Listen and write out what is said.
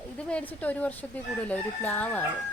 ഇത് മേടിച്ചിട്ട് ഒരു വർഷത്തിൽ കൂടുതൽ, ഒരു പ്ലാവാണ്.